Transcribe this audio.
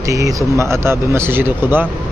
ثم أتى بمسجد قباء.